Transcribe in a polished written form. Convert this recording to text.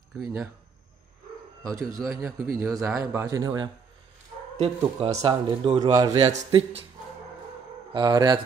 Quý vị nhá. 6,5 triệu nhá, quý vị nhớ giá em báo trên hiệu em. Tiếp tục sang đến đôi loa Realistic.